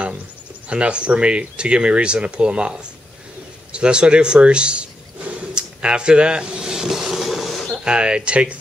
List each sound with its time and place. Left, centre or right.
0.7 s speech: centre
3.7 s a sound: centre
7.7 s speech: centre